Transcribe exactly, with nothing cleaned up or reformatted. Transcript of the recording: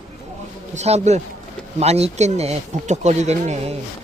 사람들 많이 있겠네. 북적거리겠네.